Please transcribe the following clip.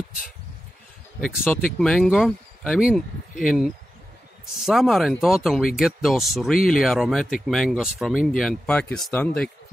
Exotic mango. I mean, in summer and autumn we get those really aromatic mangoes from India and Pakistan. They